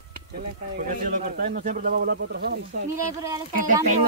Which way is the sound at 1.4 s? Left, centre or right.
Right.